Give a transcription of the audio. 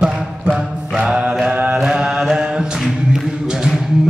Fa da da da.